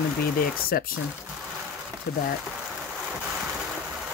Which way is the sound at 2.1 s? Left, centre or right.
Left.